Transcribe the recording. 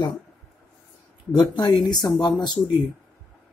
ઘટના એની સંભાવના શોધીએ.